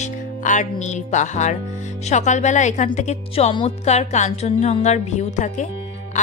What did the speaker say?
আর নীল পাহাড়। সকালবেলা এখান থেকে চমৎকার কাঞ্চনজঙ্ঘার ভিউ থাকে।